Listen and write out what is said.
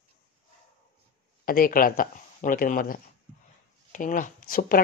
அதே கலர் தான் உங்களுக்கு, இது மாதிரி தான். ஓகேங்களா? சூப்பரான.